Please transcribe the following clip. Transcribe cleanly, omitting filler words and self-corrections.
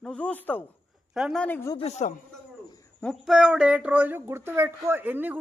నువ్వు చూస్తావు, సరేనా? నీకు చూపిస్తాం. 30వ డేట్ రోజు గుర్తుపెట్టుకో. ఎన్ని.